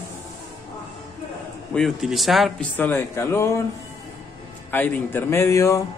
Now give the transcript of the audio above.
Voy a utilizar pistola de calor, aire intermedio.